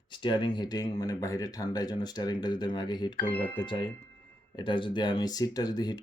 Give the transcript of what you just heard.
Steering heating, মানে বাইরে ঠান্ডায় জন্য স্টিয়ারিংটা যদি আমি আগে হিট করে রাখতে চাই, এটা যদি আমি সিটটা যদি হিট।